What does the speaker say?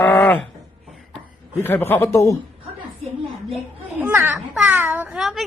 มีใครมาเคาะประตู หมาป่าเขาไป